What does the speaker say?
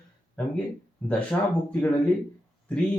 ನಮಗೆ ದಶಾಭುಕ್ತಿಗಳಲ್ಲಿ 3.